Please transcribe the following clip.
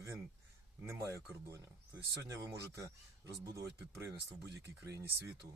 Він не має кордонів. Тобто сьогодні ви можете розбудувати підприємство в будь-якій країні світу.